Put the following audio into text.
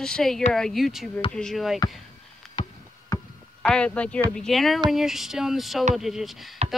Just say you're a YouTuber because you're like, you're a beginner when you're still in the solo digits.